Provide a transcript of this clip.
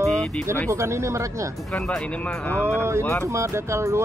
Jadi bukan ini mereknya? Bukan, Pak, ini mah merek luar. Ini cuma dekal luar.